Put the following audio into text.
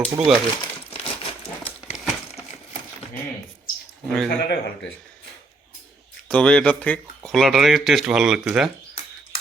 কুটুক আছে। খোলাটাই ভালো টেস্ট। তবে এটার থেকে খোলাটার টেস্ট ভালো লাগতেছে, হ্যাঁ?